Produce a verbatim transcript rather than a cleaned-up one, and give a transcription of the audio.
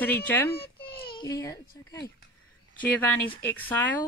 City Gym. Yeah, yeah, it's okay. Giovanni's Exile.